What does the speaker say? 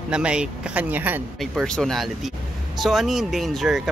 Na may kakanyahan, may personality. So ano yung danger?